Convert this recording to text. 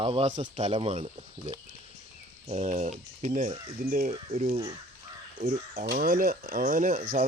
ആവാസ സ്ഥലമാണ് ഇത്. പിന്നെ ഇതിന്റെ ഒരു ആന.